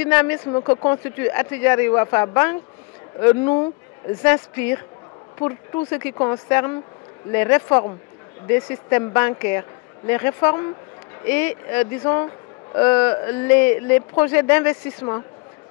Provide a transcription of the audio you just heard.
Dynamisme que constitue Attijariwafa Bank nous inspire pour tout ce qui concerne les réformes des systèmes bancaires, les réformes et, disons, les projets d'investissement.